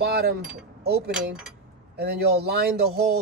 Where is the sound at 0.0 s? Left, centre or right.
Right.